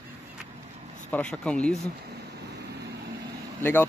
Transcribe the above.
Os para-chocão liso. Legal.